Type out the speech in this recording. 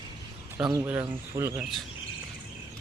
রং বেরং ফুল গাছ।